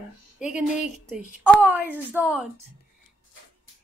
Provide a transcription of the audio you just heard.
99. Oh, hij is dood.